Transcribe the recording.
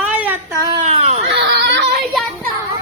Ayyatha.